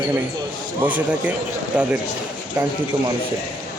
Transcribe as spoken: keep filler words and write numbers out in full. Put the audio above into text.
এখানে বসে থাকে তাদের কাঙ্ক্ষিত মানুষের।